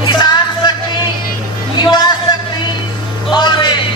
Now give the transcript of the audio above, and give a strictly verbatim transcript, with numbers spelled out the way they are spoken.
किसान शक्ति, युवा शक्ति और।